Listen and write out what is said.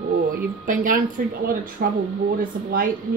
Oh, you've been going through a lot of troubled waters of late, and